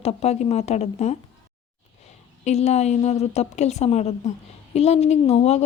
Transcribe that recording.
ತಪ್ಪಾಗಿ ಮಾತಾಡಿದ್ನಾ? ಇಲ್ಲ ಏನಾದರೂ ತಪ್ಪು ಕೆಲಸ ಮಾಡಿದ್ನಾ? ಇಲ್ಲ ನಿನಗೆ ನೋವಾಗೋ.